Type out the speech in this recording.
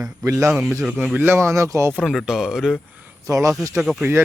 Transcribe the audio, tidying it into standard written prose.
Villa നിർമ്മിച്ചെടുക്കുന്നത്. Villa വാങ്ങുന്നതൊക്കെ ഓഫറുണ്ട് കേട്ടോ. ഒരു സോളാർ സിസ്റ്റം ഒക്കെ ഫ്രീ.